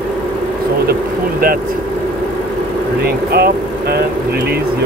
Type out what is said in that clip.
So they pull that ring up and release.